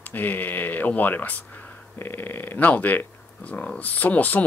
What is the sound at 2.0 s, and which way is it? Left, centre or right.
Speech, left.